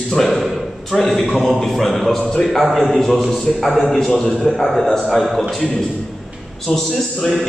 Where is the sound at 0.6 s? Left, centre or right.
Centre.